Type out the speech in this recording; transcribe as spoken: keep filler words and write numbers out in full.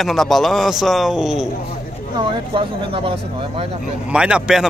Na balança ou... Não, a gente quase não vende na balança não, é mais na perna. Mais na perna.